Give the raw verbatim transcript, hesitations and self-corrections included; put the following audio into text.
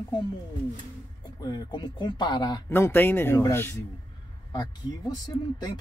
Como, é, como comparar Não tem, né, com o Jorge? Brasil. Aqui você não tem.